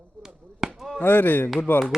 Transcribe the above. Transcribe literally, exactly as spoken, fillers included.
আরে good ball.